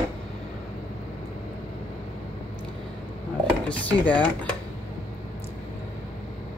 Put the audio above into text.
I don't know if you can see that.